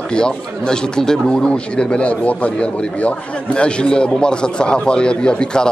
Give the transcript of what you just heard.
من أجل تنظيم الولوج إلى الملاعب الوطنية المغربية، من أجل ممارسة صحافة رياضية بكرامة.